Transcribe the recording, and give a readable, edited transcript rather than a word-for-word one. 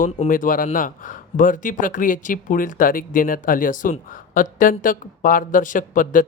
उमेदवारांना भरती प्रक्रियेची पुढील तारीख देण्यात आली असून अत्यंत पारदर्शक पद्धती.